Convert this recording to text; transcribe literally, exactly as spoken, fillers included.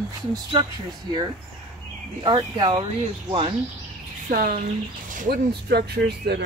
Some structures here. The art gallery is one. Some wooden structures that